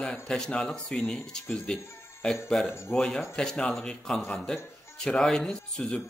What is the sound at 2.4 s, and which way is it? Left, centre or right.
Speech, centre.